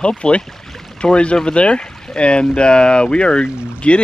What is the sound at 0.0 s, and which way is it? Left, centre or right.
Speech, left.